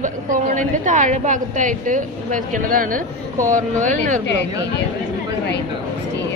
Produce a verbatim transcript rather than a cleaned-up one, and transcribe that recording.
കോണിന്റെ താഴെ ഭാഗത്തായിട്ട് വയ്ക്കുന്നതാണ് കോർണുവൽ nerve block. Right.